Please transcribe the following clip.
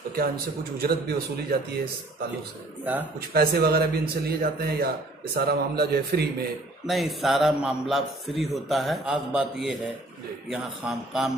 तो क्या इनसे कुछ उजरत भी वसूली जाती है इस ताल्लुक से? क्या? कुछ पैसे वगैरह भी इनसे लिए जाते हैं या ये सारा मामला जो है फ्री में? नहीं, सारा मामला फ्री होता है। खास बात ये है, यहाँ खानकाह।